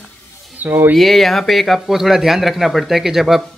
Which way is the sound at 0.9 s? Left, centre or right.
Centre.